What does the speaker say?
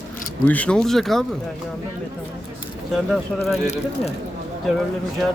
Bu iş ne olacak abi? Ben yandım be tamam. Senden sonra ben gittim ya. Terörle mücadele.